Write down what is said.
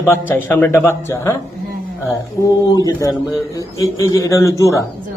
বাচ্চা, এই সামনেরটা বাচ্চা, হ্যাঁ। হ্যাঁ, ওই যে দেন, এই যে এটা হলো জোড়া।